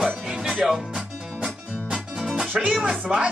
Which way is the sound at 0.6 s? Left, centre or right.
Centre.